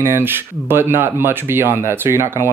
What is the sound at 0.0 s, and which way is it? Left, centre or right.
Speech, right.